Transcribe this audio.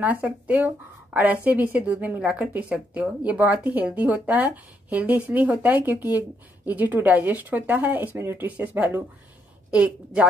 सकते हो और ऐसे भी इसे दूध में मिलाकर पी सकते हो। ये बहुत ही हेल्दी होता है। हेल्दी इसलिए होता है क्योंकि ये easy to digest होता है, इसमें न्यूट्रिशियस वैल्यू एक ज़्यादा।